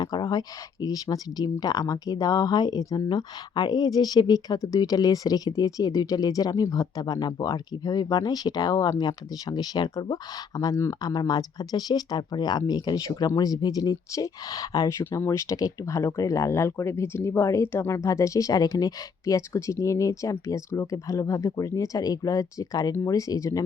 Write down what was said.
করা হয়। ইলিশ মাছের ডিমটা আমাকেই দেওয়া হয় এজন্য। আর এই যে সে বিখ্যাত দুইটা লেজ রেখে দিয়েছি, এই দুইটা লেজের আমি ভর্তা বানাবো। আর কীভাবে বানাই সেটাও আমি আপনাদের সঙ্গে শেয়ার করব। আমার আমার মাছ ভাজা শেষ, তারপরে আমি এখানে শুকনা মরিচ ভেজে নিচ্ছি। আর শুকনা মরিচটাকে একটু ভালো করে লাল লাল করে ভেজে নিব। আর এই তো আমার ভাজা শেষ। আর এখানে পেঁয়াজ কুচি নিয়ে নিয়েছি, আমি পেঁয়াজগুলোকে ভালোভাবে করে নিয়েছি। আর এগুলো হচ্ছে কারেন্ট মরিচ, এই জন্য।